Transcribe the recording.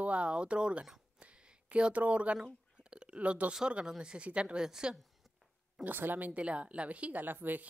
A otro órgano. ¿Qué otro órgano? Los dos órganos necesitan redención. No solamente la vejiga. La